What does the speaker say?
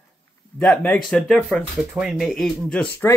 That makes a difference between me eating just straight